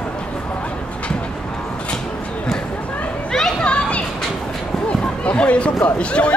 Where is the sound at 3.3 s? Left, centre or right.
Centre.